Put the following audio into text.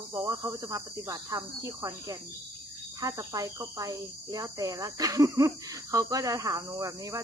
บอกว่าเขาจะมาปฏิบัติธรรมที่ขอนแก่น ถ้าจะไปก็ไปแล้วแต่ละกัน เขาก็จะถามหนูแบบนี้ว่า